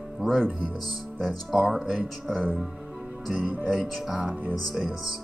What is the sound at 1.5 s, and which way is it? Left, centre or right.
Speech, centre.